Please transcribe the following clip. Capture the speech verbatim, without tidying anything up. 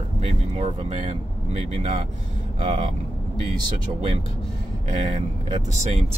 Made me more of a man, made me not um, be such a wimp. And at the same